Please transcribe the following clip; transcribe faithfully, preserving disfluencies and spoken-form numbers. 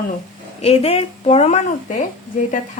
এদের পরমাণুতে যেটা।